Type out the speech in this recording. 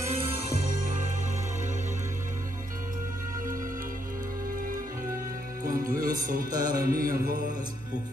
Quando eu soltar a minha voz, por